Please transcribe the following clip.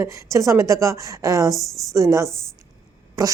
ചില സമയത്തൊക്കെ പിന്നെ.